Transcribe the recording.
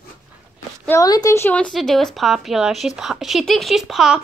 The only thing she wants to do is popular. She thinks she's popular.